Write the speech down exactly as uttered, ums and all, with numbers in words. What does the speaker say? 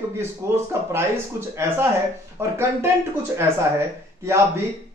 क्योंकि इस कोर्स का प्राइस कुछ ऐसा है और कंटेंट कुछ ऐसा है कि आप भी।